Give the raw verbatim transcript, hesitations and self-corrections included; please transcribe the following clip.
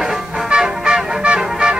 (no speech)